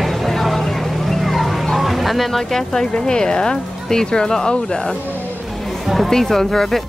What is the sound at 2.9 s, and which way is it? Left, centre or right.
Speech, left.